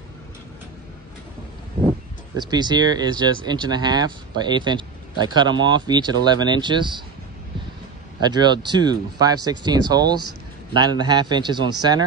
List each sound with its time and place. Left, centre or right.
2.3 s speech: centre
8.2 s speech: centre